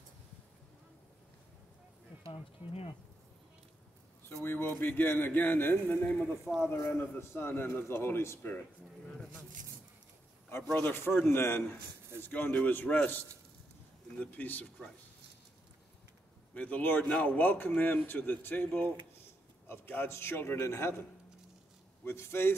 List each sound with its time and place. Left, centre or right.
4.4 s a man's voice: left
6.4 s speech: centre
6.7 s a man's voice: left
8.4 s a man's voice: left
10.5 s a man's voice: left
16.5 s a man's voice: left
22.0 s a man's voice: left